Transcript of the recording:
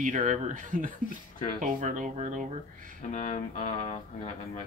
Eater ever Okay. over and over and over. And then I'm gonna end my